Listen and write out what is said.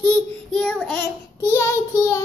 T U S T A T.